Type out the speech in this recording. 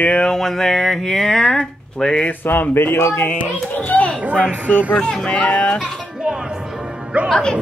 When they're here, play some video games, some Super Smash. Okay.